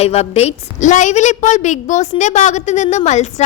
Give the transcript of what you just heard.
Live updates. ലൈവിൽ ഇപ്പോൾ big ബോസിന്റെ ഭാഗത്ത് നിന്ന്.